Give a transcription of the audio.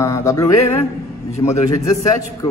WE, né? De modelo G17, porque